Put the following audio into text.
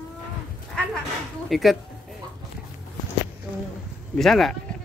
Ikat. Bisa nggak?